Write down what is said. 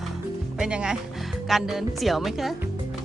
เป็นยังไง การเดินเสียวไหมคะ?